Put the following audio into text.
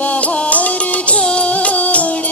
बहार छोड़।